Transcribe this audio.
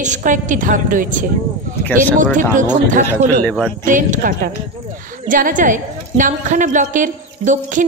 বেশ কয়েকটি ধাপ রয়েছে। এর মধ্যে প্রথম ধাপ হল ট্রেন্ট কাটা। জানা যায়, নামখানা ব্লকের দক্ষিণ